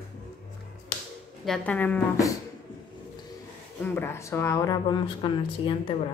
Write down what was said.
Ya tenemos un brazo, ahora vamos con el siguiente brazo.